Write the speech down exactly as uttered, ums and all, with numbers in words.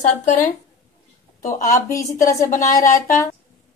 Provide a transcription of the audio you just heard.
सर्व करें। तो आप भी इसी तरह से बनाएं रायता।